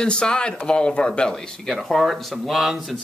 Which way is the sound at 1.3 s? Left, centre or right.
Centre.